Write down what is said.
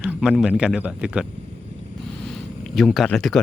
มันเหมือนกันหรือเปล่าทุกคน ยุงกัดแล้วทุกคน